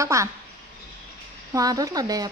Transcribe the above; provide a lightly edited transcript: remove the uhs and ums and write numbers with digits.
Các bạn, hoa rất là đẹp.